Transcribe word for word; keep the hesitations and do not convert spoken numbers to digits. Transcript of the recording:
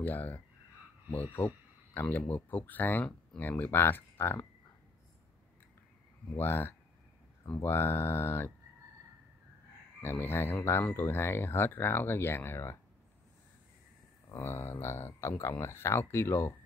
Giờ mười phút, năm giờ mười phút sáng ngày mười ba tháng tám. Hôm qua hôm qua ngày mười hai tháng tám tôi hái hết ráo cái vàng này rồi, à, là tổng cộng là sáu ki lô.